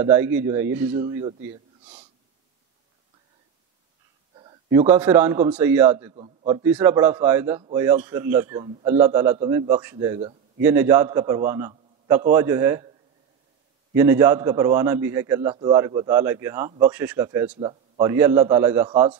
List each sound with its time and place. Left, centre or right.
0.0 s a man's voice: centre
4.4 s a man's voice: centre
6.1 s a man's voice: centre
6.6 s a man's voice: centre
13.9 s a man's voice: centre